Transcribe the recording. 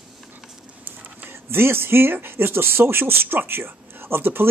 This here is the social structure of the political.